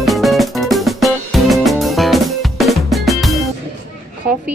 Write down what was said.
Coffee.